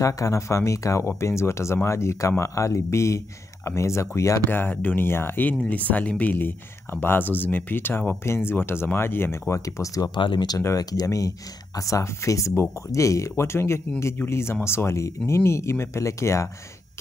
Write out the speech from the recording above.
Shaka anafahamika wapenzi watazamaji kama Ali B ameweza kuiaga dunia. Hii ni lisali mbili ambazo zimepita, wapenzi watazamaji, amekuwa akipostiwa pale mitandao ya kijamii hasa Facebook. Je, watu wengi wangejiuliza maswali, nini imepelekea?